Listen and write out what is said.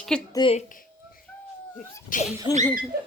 Kışkırttık.